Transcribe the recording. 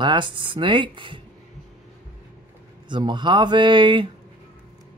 Last snake is a Mojave.